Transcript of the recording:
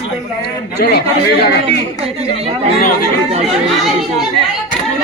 ચલો.